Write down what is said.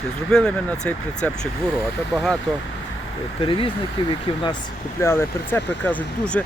Зробили ми на цей прицепчик ворота. Багато перевізників, які в нас купляли прицепи, кажуть, дуже.